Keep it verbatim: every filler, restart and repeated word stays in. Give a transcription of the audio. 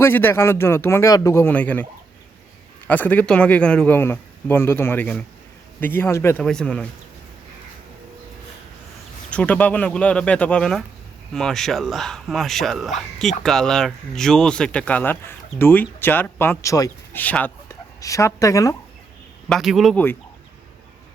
ঢুকেছি দেখানোর জন্য, তোমাকে আর ঢুকাবো না এখানে। আজকে থেকে তোমাকে এখানে ঢুকাবো না, বন্ধ তোমার এখানে। দেখি হাঁস ব্যথা পাইছে মনে হয়। ছোটো পাবো না গুলো, ওরা ব্যথা পাবে না। মাশাআল্লাহ মাশাআল্লাহ, কি কালার, জোস একটা কালার। দুই চার পাঁচ ছয় সাত, সাতটা কেন? বাকিগুলো কই?